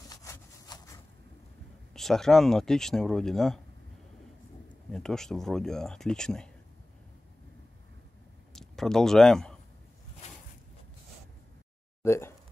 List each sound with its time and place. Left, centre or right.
0.1 s wood: centre
2.0 s speech: centre
4.9 s speech: centre
8.5 s speech: centre
10.2 s a sound: left
12.0 s speech: centre